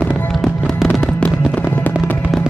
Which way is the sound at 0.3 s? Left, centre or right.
Centre.